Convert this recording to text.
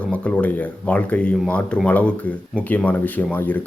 மக்களுடைய வாழ்க்கையையும் மாற்றும் அளவுக்கு முக்கியமான விஷயமாக இருக்கு.